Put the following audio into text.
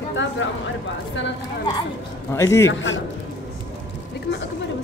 كتاب رقم 4 السنة الخامسة. اليك. لك ما أكبر.